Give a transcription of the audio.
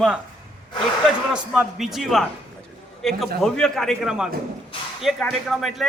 એક જ વર્ષમાં બીજી વાર એક ભવ્ય કાર્યક્રમ આવ્યો. એ કાર્યક્રમ એટલે